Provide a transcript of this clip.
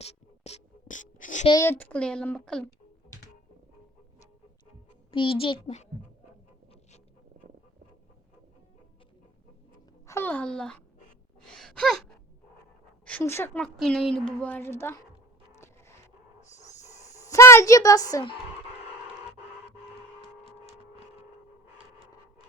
Şeye tıklayalım bakalım. Büyüyecek mi? Allah Allah. Heh. Şimşek McQueen oyunu bu arada. Sadece basın.